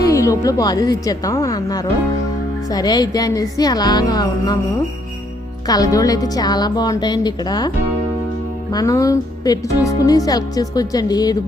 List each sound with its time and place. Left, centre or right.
0.0 s a woman's voice: centre
5.6 s speech: centre
8.7 s speech: centre